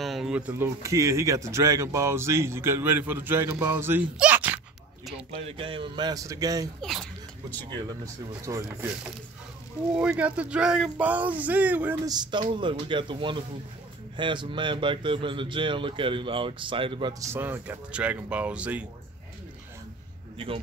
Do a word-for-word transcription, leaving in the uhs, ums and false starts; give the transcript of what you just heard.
With the little kid, he got the Dragon Ball Z. You got ready for the Dragon Ball Z? Yeah. You gonna play the game and master the game? Yeah. What you get? Let me see what toy you get. Oh, we got the Dragon Ball Z. We're in the store. Look, we got the wonderful, handsome man back there in the gym. Look at him, all excited about the sun. Got the Dragon Ball Z. You gonna